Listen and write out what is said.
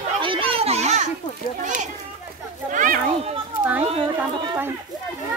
ไอ้นี่อยู่ไหนอ่ะ นี่ ไป ไปเธอตามไปไป